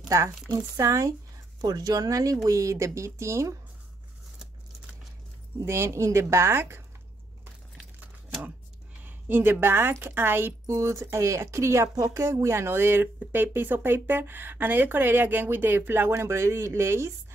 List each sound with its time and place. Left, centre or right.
0.5 s speech: right
1.6 s speech: right
5.6 s speech: right
9.0 s speech: right
10.7 s speech: right